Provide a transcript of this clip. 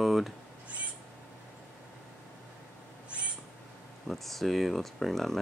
Let's see, let's bring that